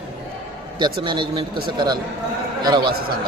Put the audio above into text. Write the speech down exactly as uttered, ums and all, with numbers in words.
त्याचं मॅनेजमेंट कसं कराल करावं असं सांगा.